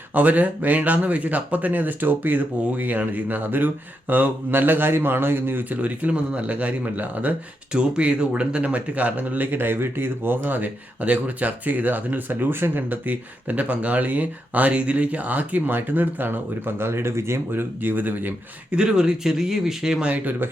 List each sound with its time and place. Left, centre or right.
0.1 s a man's voice: right
5.7 s speech: right
7.7 s speech: right
17.9 s speech: right
18.7 s speech: centre
20.1 s speech: right